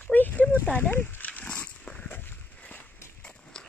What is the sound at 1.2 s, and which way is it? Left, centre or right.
Dog, left.